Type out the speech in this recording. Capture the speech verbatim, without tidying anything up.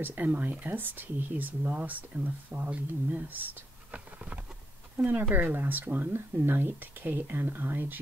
There's M I S T, he's lost in the foggy mist. And then our very last one, knight, K N I G.